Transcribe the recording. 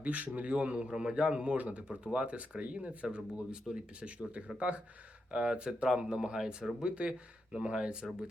Більше мільйону громадян можна депортувати з країни. Це вже було в історії 54-х роках. Це Трамп намагається робити.